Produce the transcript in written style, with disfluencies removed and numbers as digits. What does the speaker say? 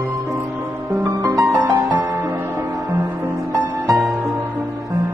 (no speech)